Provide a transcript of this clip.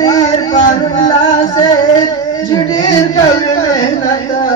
عرفان الله صاحب چې ډېر کوي محنت.